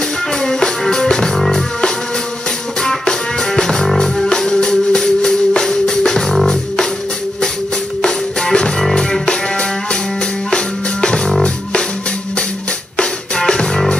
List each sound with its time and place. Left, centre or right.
0.3 s music: centre
2.8 s music: centre
8.0 s music: centre
12.9 s music: centre